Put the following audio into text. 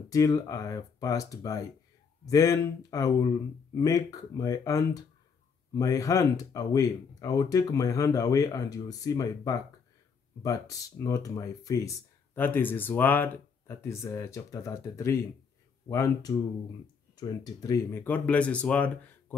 Until I have passed by. Then I will make my hand away. I will take my hand away and you will see my back, but not my face. That is his word. That is chapter 33, 1 to 23. May God bless his word.